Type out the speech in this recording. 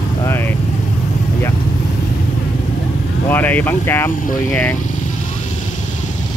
Đây. Dạ. Qua đây bán cam 10.000.